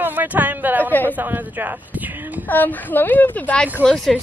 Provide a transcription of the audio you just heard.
One more time, but I want to post that one as a draft. Let me move the bag closer.